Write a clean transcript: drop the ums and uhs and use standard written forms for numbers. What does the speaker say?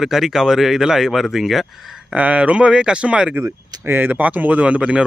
கறி கவர் இதெல்லாம் வருது இங்கே. ரொம்பவே கஷ்டமாக இருக்குது இதை பார்க்கும்போது வந்து பார்த்திங்கன்னா.